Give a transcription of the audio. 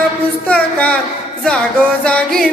पुस्तकात जागोजागी.